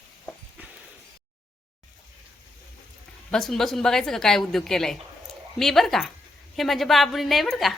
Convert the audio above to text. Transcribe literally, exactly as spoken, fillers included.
बसून बसून बघायचं का काय उद्योग केलाय मी बरं का. हे माझ्या बाबुनी नाही बरं का.